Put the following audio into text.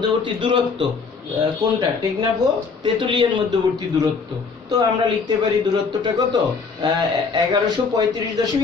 মধ্যবর্তী দূরত্ব কোনটা? টেকনাফ ও তেঁতুলিয়ার মধ্যবর্তী দূরত্ব। তো আমরা লিখতে পারি দূরত্বটা কত? 1135।